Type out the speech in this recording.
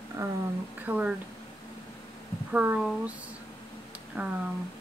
Colored pearls.